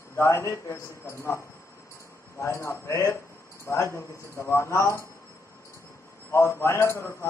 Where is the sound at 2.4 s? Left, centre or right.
Left.